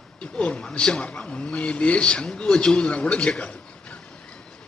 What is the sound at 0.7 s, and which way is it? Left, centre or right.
A man's voice, centre.